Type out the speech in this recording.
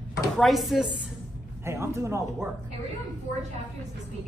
Crisis. Hey, I'm doing all the work. Hey, we're doing 4 chapters this week.